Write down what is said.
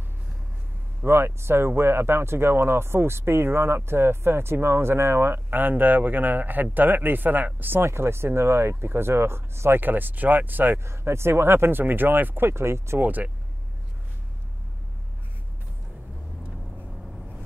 Right, so we're about to go on our full speed run up to 30 miles an hour, and we're going to head directly for that cyclist in the road because, ugh, cyclists, right? So let's see what happens when we drive quickly towards it.